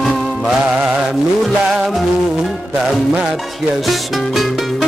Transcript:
Μανούλα μου, τα μάτια σου.